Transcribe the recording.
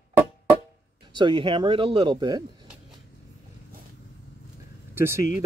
So you hammer it a little bit to see